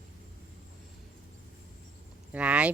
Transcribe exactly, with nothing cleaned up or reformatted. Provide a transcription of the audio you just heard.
หลาย